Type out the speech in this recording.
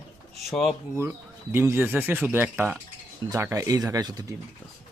সব কুকুর ডিম দিতেছে আজকে, শুধু একটা জায়গায়, এই জায়গায় শুধু ডিম দিতেছে।